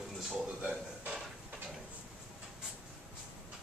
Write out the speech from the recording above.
From this whole that.